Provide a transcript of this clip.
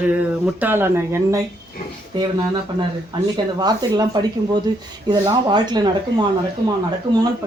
முட்டாளான என்னை தேவன் என்ன பண்ணார்? அன்னைக்கு அந்த வார்த்தைகள்லாம் படிக்கும்போது இதெல்லாம் வாழ்க்கையில் நடக்குமா நடக்குமா நடக்குமான்னு.